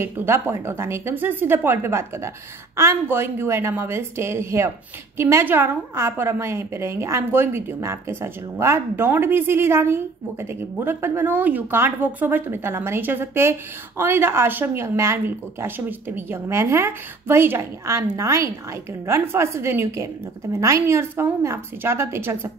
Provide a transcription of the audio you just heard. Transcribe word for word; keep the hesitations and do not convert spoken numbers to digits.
To the point. और धानी एकदम से सीधा पॉइंट पे बात करता है। I am going, you and Amma will stay here, कि मैं जा रहा हूँ, आप और अम्मा यहीं पे रहेंगे। I am going with you, मैं आपके साथ चलूंगा। Don't be silly Dhani, वो कहते हैं कि मूर्ख मत बनो। You can't walk so much, तुम इतना लंबा नहीं चल सकते। Only the ashram young man will go, कि आश्रम में जितने भी यंग मैन हैं वही जाएंगे। I am nine, I can run faster than you can. वो कहते हैं मैं नाइन ईयर्स का हूँ, मैं आपसे ज़्यादा तेज चल सकता।